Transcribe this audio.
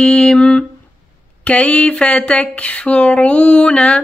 كيف تكفرون.